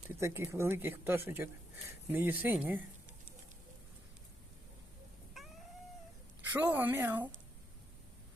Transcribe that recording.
Ти таких великих пташечок не їси, ні? Що, мяу?